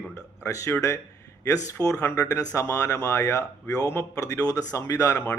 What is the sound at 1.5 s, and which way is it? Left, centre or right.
Speech, left.